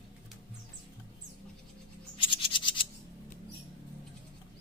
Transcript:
(no speech)